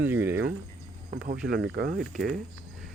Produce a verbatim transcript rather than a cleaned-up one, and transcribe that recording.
중이네요. 한번 봐보실랍니까? 이렇게.